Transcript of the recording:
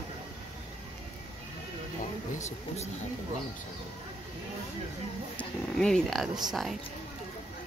They're supposed to have a name somewhere. Maybe the other side.